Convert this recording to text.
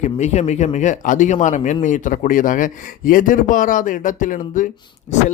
மிக மிக மிக அதிகமான மேன்மையை தரக்கூடியதாக, எதிர்பாராத இடத்திலிருந்து.